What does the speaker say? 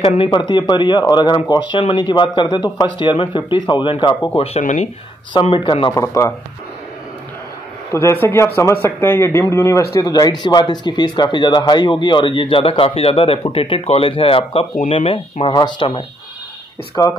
करनी पड़ती है पर ईयर। और अगर हम क्वेश्चन मनी की बात करते हैं तो फर्स्ट ईयर में 50,000 का आपको question money submit करना पड़ता है। तो जैसे कि आप समझ सकते हैं ये डीम्ड यूनिवर्सिटी है तो जाहिर सी बात इसकी फ़ीस काफ़ी ज़्यादा हाई होगी और ये काफ़ी ज़्यादा रेपुटेटेड कॉलेज है आपका पुणे में, महाराष्ट्र में। इसका।